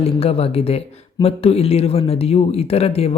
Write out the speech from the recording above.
ಲಿಂಗವಾಗಿದೆ ಮತ್ತು ಇಲ್ಲಿರುವ ನದಿಯು ಇತರ.